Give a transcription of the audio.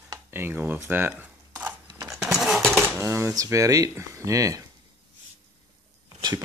Angle of that. That's about it. Yeah.